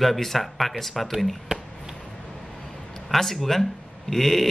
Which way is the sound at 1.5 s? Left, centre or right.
Right.